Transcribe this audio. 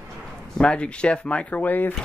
Magic Chef microwave.